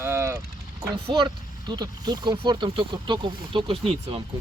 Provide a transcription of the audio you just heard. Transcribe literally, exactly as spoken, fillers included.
Е, комфорт, тут, тут комфортом тільки, тільки, тільки сниться вам.